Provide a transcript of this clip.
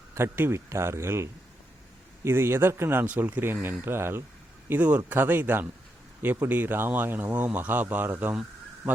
கட்டிவிட்டார்கள். இது எதற்கு நான் சொல்கிறேன் என்றால், இது ஒரு கதைதான். எப்படி ராமாயணமோ மகாபாரதம்.